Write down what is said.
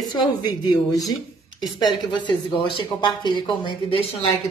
Esse foi o vídeo de hoje. Espero que vocês gostem. Compartilhem, comentem, deixem um like.